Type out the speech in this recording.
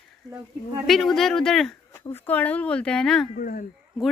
फिर उधर उधर उसको अड़हुल बोलते हैं ना, गुड़हल।